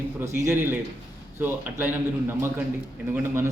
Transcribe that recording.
ప్రొసీజరే లేదు. సో అట్లయినా మీరు నమ్మకండి, ఎందుకంటే మన